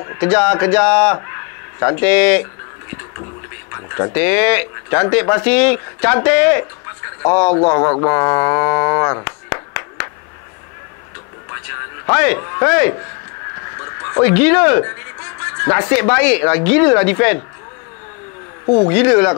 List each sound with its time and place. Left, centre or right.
0.0 s speech: left
1.1 s a sound: left
2.0 s speech: centre
3.7 s speech: left
4.1 s speech: left
11.5 s a sound: left
12.4 s speech: left
12.6 s speech: centre
13.7 s a sound: left
14.2 s speech: left
18.9 s speech: left